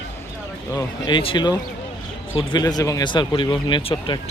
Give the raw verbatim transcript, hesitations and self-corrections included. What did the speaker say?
তো এই ছিল ফুড ভিলেজ এবং এসআর পরিবহনের ছোট্ট একটা।